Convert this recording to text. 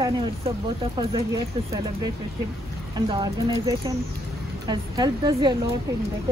Anniversary. So both of us are here to celebrate with him, and the organization has helped us a lot in.